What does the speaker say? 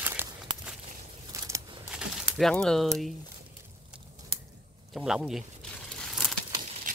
Rắn ơi. Trong lỏng gì?